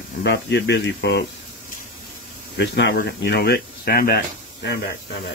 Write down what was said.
I'm about to get busy, folks. If it's not working, you know, Vic, stand back, stand back, stand back.